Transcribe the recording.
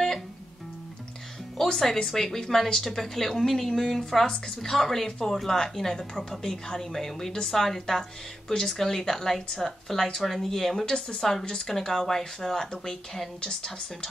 it. Also this week we've managed to book a little mini moon for us because we can't really afford, like, you know, the proper big honeymoon. We decided that we're just going to leave that for later on in the year, and we've just decided we're just going to go away for like the weekend, just to have some